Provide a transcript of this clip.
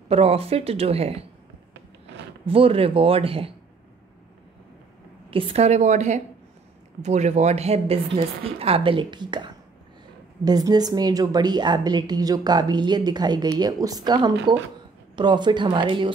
Profit जो है वो रिवॉर्ड है। किसका रिवॉर्ड है? वो रिवॉर्ड है बिजनेस की एबिलिटी का। बिजनेस में जो बड़ी एबिलिटी, जो काबिलियत दिखाई गई है, उसका हमको प्रॉफिट हमारे लिए।